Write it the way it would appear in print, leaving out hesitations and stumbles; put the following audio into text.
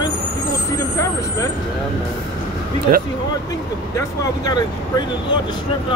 We gonna see them perish, man. Yeah, man. We gonna see hard things. That's why we gotta pray to the Lord to strengthen.